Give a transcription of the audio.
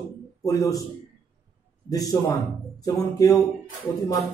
দৃশ্যমান। যেমন কেউ অতিমাত্রা।